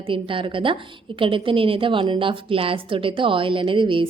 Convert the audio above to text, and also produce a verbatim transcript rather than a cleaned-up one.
తింటారు కదా. ఇక్కడైతే నేనైతే one and half glass తోటి అయితే ఆయిల్ అనేది వేసి.